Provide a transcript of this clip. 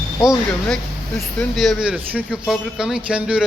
10 gömlek üstün diyebiliriz. Çünkü fabrikanın kendi